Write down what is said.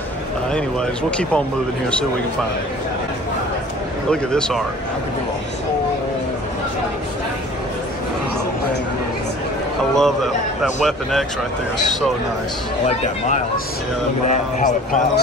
Anyways, we'll keep on moving here and see what we can find. Look at this art. I love that Weapon X right there. Is so nice. I like that Miles. Yeah, Look at that, how it pops.